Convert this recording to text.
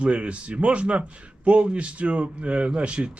Можливості. Можна повністю, значить,